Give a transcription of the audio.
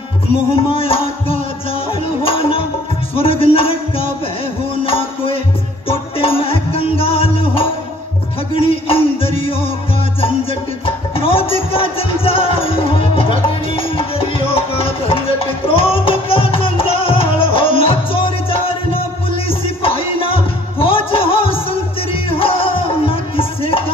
मोह माया का जाल हो ना, स्वर्ग नरक का भय हो ना, कोई टोटे में कंगाल हो, ठगनी इंद्रियों का झंझट क्रोध का जंजाल हो, ठगनी इंद्रियों का झंझट क्रोध का जंजाल हो, ना चोर जार ना पुलिस सिपाही ना फौज हो संतरी हो, ना किसे का।